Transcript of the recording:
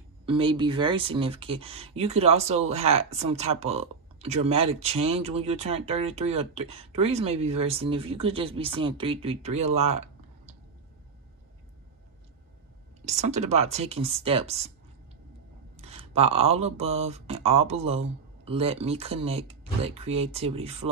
May be very significant. You could also have some type of dramatic change when you turn 33, or threes may be very significant. You could just be seeing 333 a lot. Something about taking steps. By all above and all below, let me connect, let creativity flow.